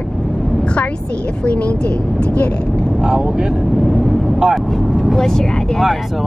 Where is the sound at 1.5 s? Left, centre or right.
Left.